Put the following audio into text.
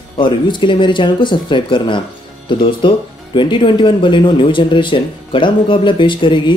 और रिव्यूज के लिए मेरे चैनल को सब्सक्राइब करना। तो दोस्तों, 2021 Baleno new generation कड़ा मुकाबला पेश करेगी।